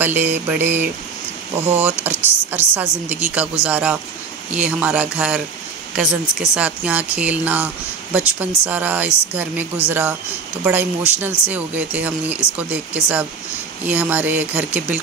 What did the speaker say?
पले बड़े, बहुत अरसा ज़िंदगी का गुजारा। ये हमारा घर, कज़न्स के साथ यहाँ खेलना, बचपन सारा इस घर में गुज़रा, तो बड़ा इमोशनल से हो गए थे हम इसको देख के सब। ये हमारे घर के बिल्कुल।